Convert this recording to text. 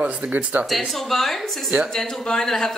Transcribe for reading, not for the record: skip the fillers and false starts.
What's the good stuff? Dental bones. This is a dental bone that I have.